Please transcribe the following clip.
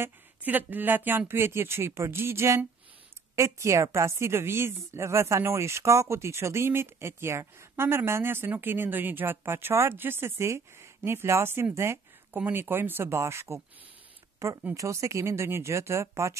Cilat janë pyetjet që i përgjigjen, e tjerë, pra si lëviz rrethanori i shkakut, i qëllimit, e tjerë. Ma merr mendja se nuk keni ndonjë gjë të paqartë, gjithsesi ne flasim dhe komunikojmë së bashku. Për në qoftë se kemi ndonjë gjë të paqartë.